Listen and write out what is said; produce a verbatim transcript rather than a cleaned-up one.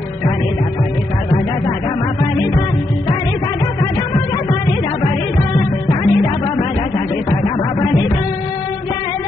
सा नि ध प नि सा ग ग सा ग म प नि सा सा नि सा ग सा ग म ग सा नि ध प नि सा सा नि ध प म ग सा नि सा ग म प नि सा।